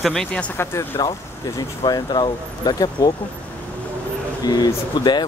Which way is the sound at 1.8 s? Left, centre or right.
Left.